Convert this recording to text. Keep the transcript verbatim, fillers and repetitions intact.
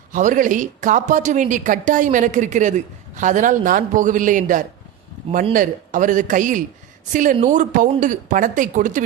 அவர்களை காப்பாற்ற வேண்டிய கட்டாயம் எனக்கு இருக்கிறது. அதனால் நான் போகவில்லை என்றார். மன்னர் அவரது கையில் சில நூறு பவுண்டு பணத்தை கொடுத்து.